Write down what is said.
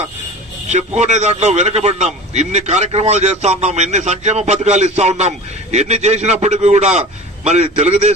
చెప్పుకునే దాంట్లో వెనకబడినాం. ఇన్ని కార్యక్రమాలు చేస్తా ఉన్నాం, ఎన్ని సంక్షేమ పథకాలు ఇస్తా ఉన్నాం, ఎన్ని చేసినప్పటికీ కూడా మరి తెలుగుదేశం.